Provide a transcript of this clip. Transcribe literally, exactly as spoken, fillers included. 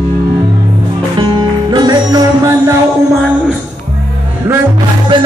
No make no man, no woman, no.